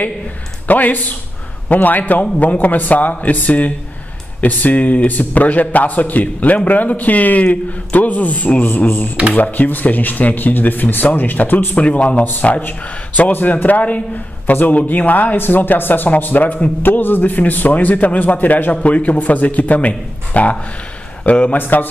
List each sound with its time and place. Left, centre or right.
0.7 s a man's voice: left
11.8 s a man's voice: left